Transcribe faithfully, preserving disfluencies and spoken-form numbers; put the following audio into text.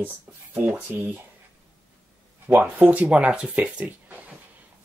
Is forty-one. forty-one out of fifty.